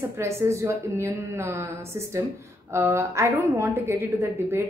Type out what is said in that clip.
Suppresses your immune system. I don't want to get into the debate.